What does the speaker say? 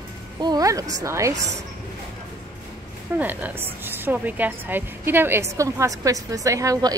Oh, that looks nice. Isn't it? That's Strawberry Ghetto. You know, it's gone past Christmas. They haven't got